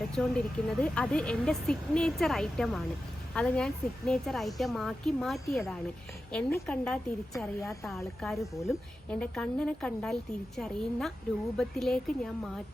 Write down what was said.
വരച്ചുകൊണ്ടിരിക്കുന്നത്. അത് എന്റെ സിഗ്നേച്ചർ ഐറ്റമാണ്. അത് ഞാൻ സിഗ്നേച്ചർ ഐറ്റമാക്കി മാറ്റിയതാണ്. എന്നെ കണ്ടാൽ തിരിച്ചറിയാത്ത ആൾക്കാർ പോലും എന്റെ കണ്ണനെ കണ്ടാൽ തിരിച്ചറിയുന്ന രൂപത്തിലേക്ക് ഞാൻ.